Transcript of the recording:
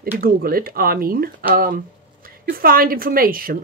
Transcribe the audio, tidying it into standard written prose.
If you Google it, I mean, you find information.